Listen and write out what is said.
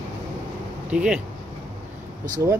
ठीक है। उसके बाद।